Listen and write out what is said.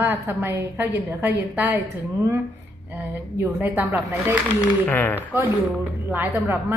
ว่าทำไมข้าวเย็นเหนือข้าวเย็นใต้ถึง อยู่ในตำรับไหนได้อีก ก็อยู่หลายตำรับ